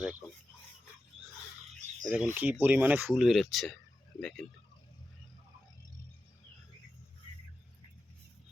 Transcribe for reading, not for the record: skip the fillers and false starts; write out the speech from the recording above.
দেখুন, দেখুন কি পরিমাণে ফুল বেরোচ্ছে, দেখেন।